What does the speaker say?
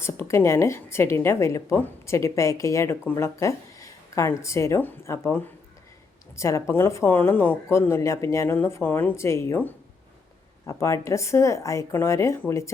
വാട്സപ്പൊക്കെ ഞാൻ ചെടീന്റെ വലുപ്പം ചെടി പാക്ക് ചെയ്യാൻ എടുക്കുമ്പോഴൊക്കെ കാണിച്ചു തരും. അപ്പം ചിലപ്പോൾ നിങ്ങൾ ഫോൺ നോക്കുകയൊന്നുമില്ല, അപ്പം ഞാനൊന്ന് ഫോൺ ചെയ്യും. അപ്പോൾ അഡ്രസ്സ് അയക്കണവർ വിളിച്ച്.